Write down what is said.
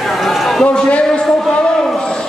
Go Jay, let's go, fellas.